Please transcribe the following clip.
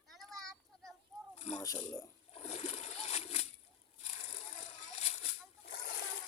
মাশাআল্লাহ।